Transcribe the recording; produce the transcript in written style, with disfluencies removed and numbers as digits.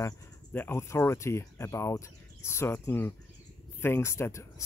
the authority about certain things that